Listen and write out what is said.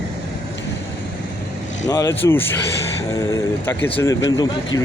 No ale cóż, takie ceny będą, póki